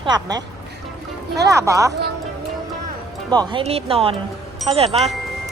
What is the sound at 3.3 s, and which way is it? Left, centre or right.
Speech, centre.